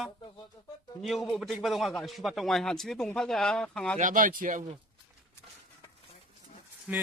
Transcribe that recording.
Niokoba obitekgipa donga, ga·subat donga, an·chingde dongpaja, kanga. Ra·ba chi abu.